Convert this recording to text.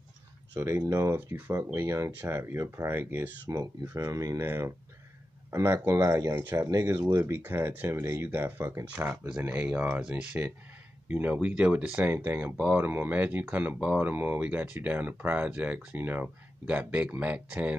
So they know if you fuck with Young Chop, you'll probably get smoked. You feel me? Now, I'm not gonna lie, Young Chop, niggas would be kind of intimidated. You got fucking choppers and ARs and shit. You know, we deal with the same thing in Baltimore. Imagine you come to Baltimore, we got you down to projects, you know, you got Big Mac 10.